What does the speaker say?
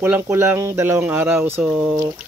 Kulang-kulang 2 araw. So,